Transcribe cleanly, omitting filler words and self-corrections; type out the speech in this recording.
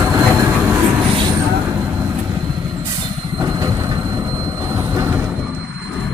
(no speech)